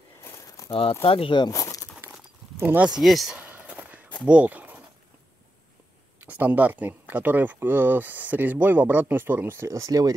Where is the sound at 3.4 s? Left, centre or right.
Right.